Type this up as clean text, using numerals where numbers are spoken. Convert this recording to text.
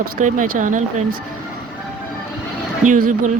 Subscribe my channel, friends. Usable.